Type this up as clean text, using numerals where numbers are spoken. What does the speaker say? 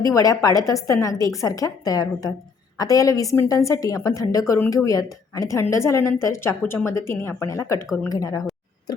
अगदी वड्या पाडत असताना अगदी एकसारख्या तयार होतात. आता याला 20 मिनिटांसाठी आपण थंड करून घेऊयात आणि थंड झाल्यानंतर चाकूच्या मदतीने आपण याला कट करून घेणार आहोत. तर